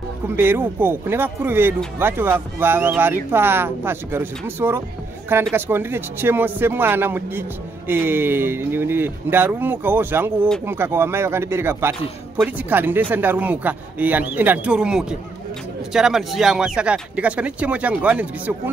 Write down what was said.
Kumberi uko kune vakuru vedu vacho vari pazvigaro zviri kumusoro. Kana ndikasvikawo ndine chichemo semwana mudiki, ndarumukawo zvanguwo kumukaka wamai vakandibereka, but politically ndese ndarumuka, ende handitorumuke, ndicharamba ndichiyamwa. Saka ndikasvika nechichemo changu, ngavandinzwise kuno.